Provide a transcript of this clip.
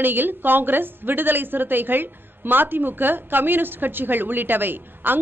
காங்கிரஸ், விடுதலை சிறுத்தைகள், மதிமுக, கம்யூனிஸ்ட் கட்சிகள் உள்ளிட்டவை.